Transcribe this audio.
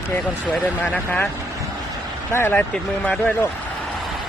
เคคนสวยเดินมานะคะ ได้อะไรติดมือมาด้วยลูก